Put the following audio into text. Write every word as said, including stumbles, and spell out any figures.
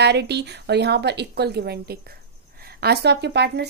Clarity और यहाँ पर equal give and take. आज तो आपके पार्टनर।